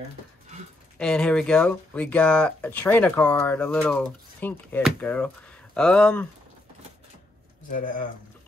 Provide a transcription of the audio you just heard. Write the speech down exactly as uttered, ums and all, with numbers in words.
And here we go. We got a trainer card, a little pink-haired girl. Um, Is that a, um,